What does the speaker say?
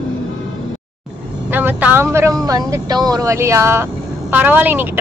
நம்ம தாம்பரம் வந்துட்டோம் ஒரு வழியா. பரவாயில்ல, இன்னைக்கு.